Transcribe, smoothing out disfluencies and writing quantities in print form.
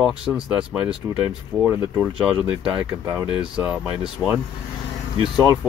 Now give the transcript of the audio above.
Oxygens, that's -2 times 4, and the total charge on the entire compound is -1. You solve for